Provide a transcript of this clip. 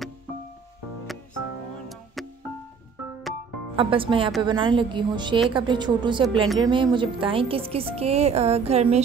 अब बस मैं यहाँ पे बनाने लगी हूँ शेक अपने छोटू से ब्लेंडर में। मुझे बताएं किस किस के घर में।